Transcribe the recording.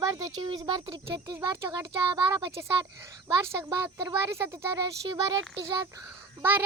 12 2 24, 12 त्रिक 36, 12 चौक 48, 12 पाचे 60, 12 सक 72, 12 साते 84, 12 अठ्ठे 60, 12.